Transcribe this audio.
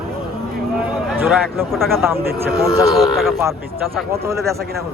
জোড়া 1 লক্ষ টাকা দাম দিচ্ছে, 50,000 টাকা পার পিস। চাচা, কত হলে বেচা কিনা হবে?